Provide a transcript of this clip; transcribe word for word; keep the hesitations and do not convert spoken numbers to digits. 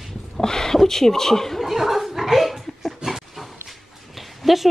Учивчі. Дашу.